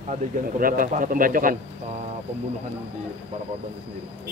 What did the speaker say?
Adegan keberapa pembacokan? Pembunuhan di para korban itu sendiri?